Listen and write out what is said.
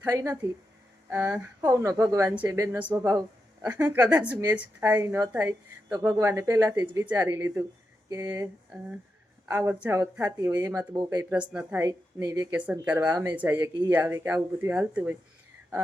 થઈ નથી. હવનો ભગવાન છે, બેનનો સ્વભાવ કદાચ મેચ થાય ન થાય, તો ભગવાને પહેલાંથી જ વિચારી લીધું કે આવક જાવક થતી હોય એમાં તો બહુ કંઈ પ્રશ્ન થાય નહીં. વેકેશન કરવા અમે જઈએ કે એ આવે કે આવું બધું હાલતું હોય.